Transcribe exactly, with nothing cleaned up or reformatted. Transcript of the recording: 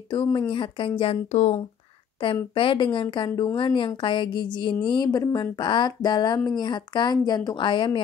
Itu menyehatkan jantung. Tempe dengan kandungan yang kaya gizi ini bermanfaat dalam menyehatkan jantung ayam ya.